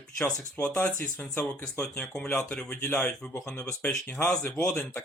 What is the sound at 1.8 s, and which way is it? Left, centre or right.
A man's voice, left.